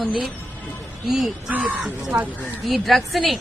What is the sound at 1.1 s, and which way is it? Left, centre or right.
Speech, centre.